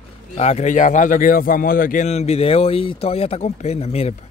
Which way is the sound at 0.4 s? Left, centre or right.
Left.